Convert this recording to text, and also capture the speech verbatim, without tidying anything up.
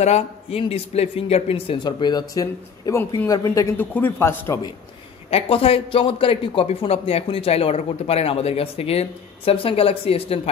In display fingerprint sensor পেয়ে যাচ্ছেন এবং ফিঙ্গারপ্রিন্টটা কিন্তু খুবই ফাস্ট হবে। এক কথায় চমৎকার একটি কপি ফোন আপনি এখনই চাইলে অর্ডার করতে পারেন আমাদের কাছ থেকে Samsung Galaxy S ten.